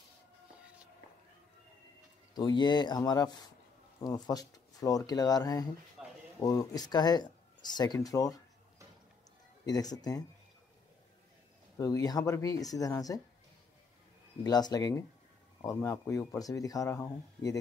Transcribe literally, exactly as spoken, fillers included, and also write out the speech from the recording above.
तो ये हमारा फर्स्ट फ्लोर की लगा रहे हैं और इसका है सेकंड फ्लोर, ये देख सकते हैं। तो यहाँ पर भी इसी तरह से ग्लास लगेंगे और मैं आपको ये ऊपर से भी दिखा रहा हूँ। ये देख।